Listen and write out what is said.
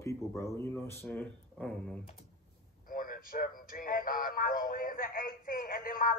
People, bro. You know what I'm saying? I don't know. One at 17, not And then my wrong. twins at 18, and then my